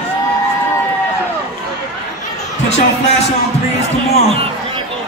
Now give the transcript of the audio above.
Put your flash on, please. Come on.